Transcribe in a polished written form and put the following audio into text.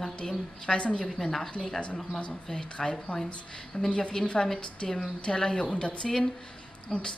Nachdem, ich weiß noch nicht, ob ich mir nachlege, also nochmal so vielleicht 3 Points. Dann bin ich auf jeden Fall mit dem Teller hier unter 10 und